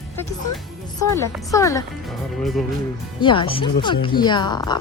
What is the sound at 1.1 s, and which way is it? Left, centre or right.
Speech, centre.